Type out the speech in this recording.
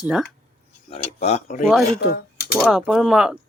Na? Maray pa. Kuha dito. Kuha, para.